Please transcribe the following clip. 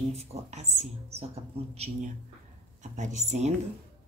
Ficou assim, só com a pontinha aparecendo.